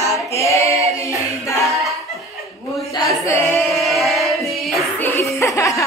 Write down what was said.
Querida, muita felicidade.